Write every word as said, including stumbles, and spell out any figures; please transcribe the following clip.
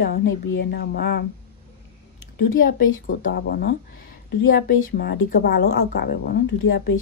အောင်နှိပ်ပြီးတဲ့နောက်မှာဒုတိယ page ကိုသွားပေါ့နော်။ဒုတိယ page မှာဒီကမ္ဘာလုံးအောက်ကပဲပေါ့နော်။ဒုတိယ page။